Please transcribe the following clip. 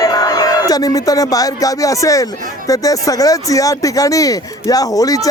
च्या निमित्ताने बाहेर गावी असेल तर ते सगळेच या ठिकाणी या होळीच्या.